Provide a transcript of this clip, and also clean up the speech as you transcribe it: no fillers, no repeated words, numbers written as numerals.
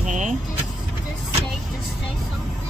Just say something.